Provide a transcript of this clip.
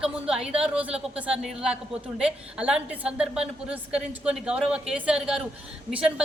ముందు 5-6 రోజులకు ఒక్కసారి నీరు రాకపోతుండే. అలాంటి సందర్భాన్ని పురస్కరించుకొని గౌరవ కేసీఆర్ గారు మిషన్.